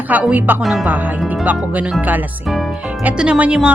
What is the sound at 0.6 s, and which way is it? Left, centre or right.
Music, centre.